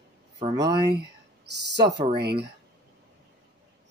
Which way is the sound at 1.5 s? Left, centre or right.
Right.